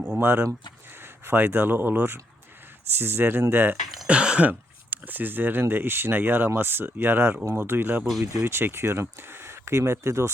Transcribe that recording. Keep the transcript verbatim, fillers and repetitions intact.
Umarım faydalı olur. Sizlerin de sizlerin de işine yaraması yarar umuduyla bu videoyu çekiyorum. Kıymetli dostlar.